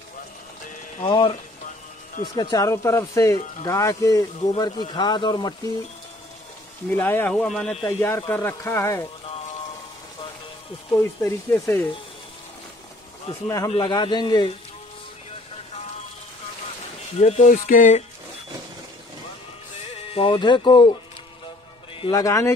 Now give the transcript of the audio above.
और इसके चारों तरफ से गाय के गोबर की खाद और मट्टी मिलाया हुआ मैंने तैयार कर रखा है। उसको इस तरीके से इसमें हम लगा देंगे। ये तो इसके पौधे को लगाने।